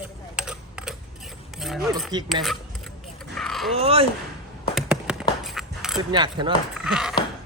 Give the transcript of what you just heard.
โอ้ย บักพริกแม่ โอ้ย คิดยากแท้เนาะ